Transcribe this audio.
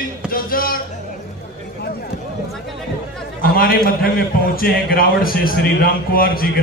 हमारे मध्य में पहुंचे हैं ग्रावड़ से श्री रामकुमार जी।